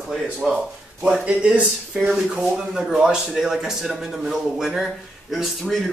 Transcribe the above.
Clay as well. But it is fairly cold in the garage today. Like I said, I'm in the middle of winter. It was 3 degrees.